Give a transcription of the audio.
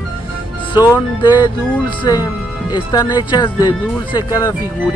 Son de dulce, están hechas de dulce cada figurita.